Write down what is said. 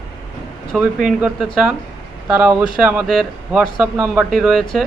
ছবি প্রিন্ট করতে চান, তারা অবশ্যই আমাদের হোয়াটসঅ্যাপ নাম্বারটি রয়েছে।